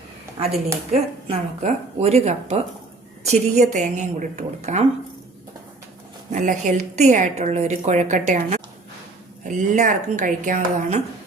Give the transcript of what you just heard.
അതിലേക്ക് നമുക്ക് 1 കപ്പ് ചിരിയ തേങ്ങയും കൂടി ഇട്ട് കൊടുക്കാം. നല്ല ഹെൽത്തി ആയിട്ടുള്ള ഒരു കൊഴുക്കട്ടയാണ്, എല്ലാവർക്കും കഴിക്കാവുന്നതാണ്.